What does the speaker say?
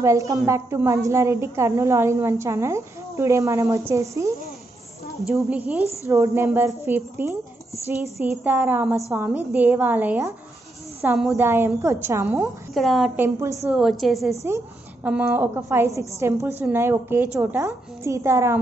Welcome back to Manjula Reddy Kurnool all in one channel. Today మనం వచ్చేసి Jubilee Hills road number 15 Shri Sitaramaswamy దేవాలయ సముదాయంకి వచ్చాము. ఇక్కడ temples వచ్చేసేసి ఒక 5-6 టెంపుల్స్ ఉన్నాయి ఒకే చోట. సీతారామ.